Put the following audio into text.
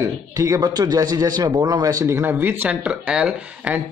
ठीक है बच्चों, जैसे जैसे मैं बोल रहा हूँ वैसे लिखना है। With centre L and।